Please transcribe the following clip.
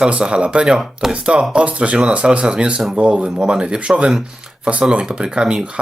Salsa jalapeno, to jest to. Ostra zielona salsa z mięsem wołowym łamane wieprzowym, fasolą i paprykami.